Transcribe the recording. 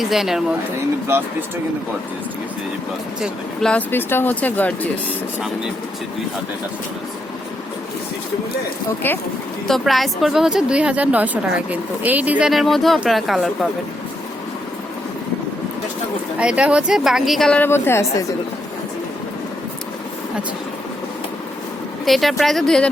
ডিজাইনের মধ্যে। এটা কিন্তু ব্লাউজ পিসটা কিন্তু গর্জিয়াস, ঠিক আছে? এই যে ব্লাউজ পিসটা দেখেন। ব্লাউজ পিসটা হচ্ছে গর্জিয়াস। সামনে পিছে দুই হাতে কাজ করা আছে। ওকে, তো প্রাইস পড়বে হচ্ছে 2900 টাকা। কিন্তু এই ডিজাইনের মধ্যেও আপনারা কালার পাবেন। আর এটা হচ্ছে বাঙ্গি কালারের মধ্যে আছে যেগুলো। আচ্ছা, তো এটার প্রাইস 2000।